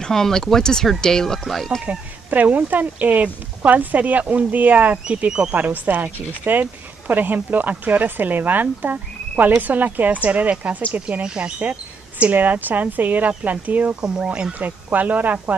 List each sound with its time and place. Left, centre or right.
0.0 s speech: centre
1.9 s speech: right
14.0 s speech: centre
14.6 s speech: right